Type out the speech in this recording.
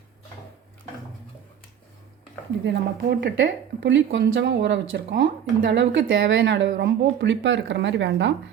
இது நம்ம போட்டுட்டு புளி கொஞ்சமாக ஊற வச்சுருக்கோம். இந்த அளவுக்கு தேவையான அளவு, ரொம்ப புளிப்பாக இருக்கிற மாதிரி வேண்டாம்.